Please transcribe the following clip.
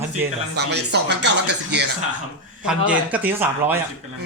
1,000 เยนเหรอ 3,000 2,980 เยนอะ 3 1,000 เยนก็ตีสัก300อ่ะ 10กำลัง